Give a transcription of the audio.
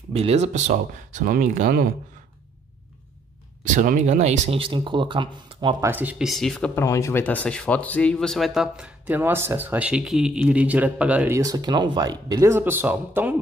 Beleza, pessoal? Se eu não me engano é isso. A gente tem que colocar uma pasta específica para onde vai estar essas fotos e aí você vai estar tendo acesso. Achei que iria direto para a galeria, só que não vai. Beleza, pessoal? Então,